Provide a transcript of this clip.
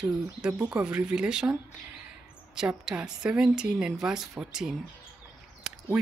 To the book of Revelation, chapter 17 and verse 14. We